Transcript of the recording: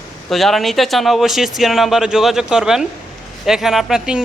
তো যারা নিতে চান অবশ্যই স্ক্রিনের নাম্বারে যোগাযোগ করবেন। এখানে আপনার তিন।